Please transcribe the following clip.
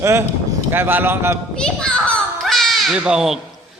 เออใครพาร้องครับ พี่ป.6ค่ะ พี่ป.6